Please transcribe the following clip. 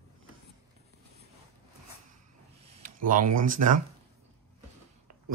Long ones now.